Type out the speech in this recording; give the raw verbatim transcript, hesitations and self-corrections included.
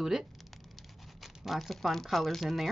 Lots of fun colors in there.